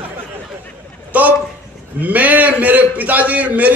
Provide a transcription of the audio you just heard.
तो मैं, मेरे पिताजी, मेरी।